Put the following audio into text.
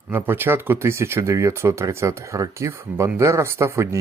На початку 1930-х років Бандера став однією